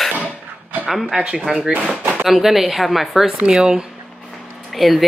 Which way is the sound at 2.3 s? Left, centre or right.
Centre.